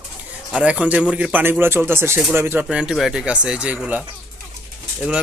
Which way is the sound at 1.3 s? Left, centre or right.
Right.